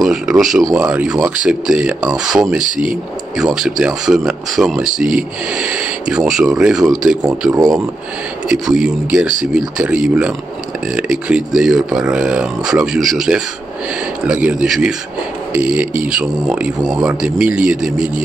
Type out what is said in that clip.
Recevoir, ils vont accepter un faux Messie, ils vont accepter un faux Messie, ils vont se révolter contre Rome, et puis une guerre civile terrible, écrite d'ailleurs par Flavius Joseph, la guerre des Juifs, et ils vont avoir des milliers et des milliers.